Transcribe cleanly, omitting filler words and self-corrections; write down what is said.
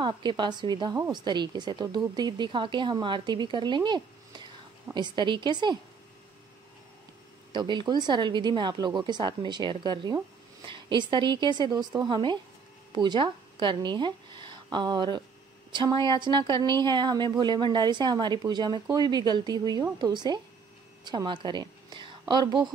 आपके पास सुविधा हो उस तरीके से। तो धूप दीप दिखा के हम आरती भी कर लेंगे इस तरीके से। तो बिल्कुल सरल विधि मैं आप लोगों के साथ में शेयर कर रही हूँ। इस तरीके से दोस्तों हमें पूजा करनी है और क्षमा याचना करनी है हमें भोले भंडारी से। हमारी पूजा में कोई भी गलती हुई हो तो उसे क्षमा करें। और बहुत।